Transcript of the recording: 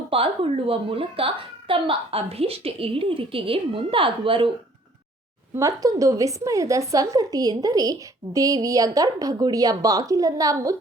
ಪಾಲ್ಗೊಳ್ಳುವ ಮೂಲಕ ತಮ್ಮ ಅಭೀಷ್ಟ ಈಡೇರಿಕೆಗೆ ಮುಂದಾಗುವರು. ಮತ್ತೊಂದು ವಿಸ್ಮಯದ ಸಂಗತಿ ಎಂದರೆ, ದೇವಿಯ ಗರ್ಭಗುಡಿಯ ಬಾಗಿಲನ್ನ.